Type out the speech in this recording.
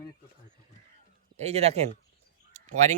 এই যে দেখেন ওয়ারিং।